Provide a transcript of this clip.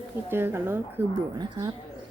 ที่เจอกับรถคือบวกนะครับ